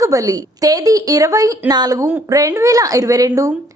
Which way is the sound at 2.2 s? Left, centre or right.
Right.